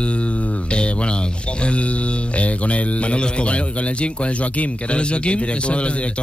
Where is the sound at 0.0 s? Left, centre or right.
Left.